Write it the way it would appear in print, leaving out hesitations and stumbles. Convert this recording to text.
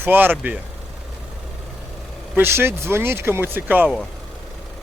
Фарбі. Пишіть, дзвоніть, кому цікаво.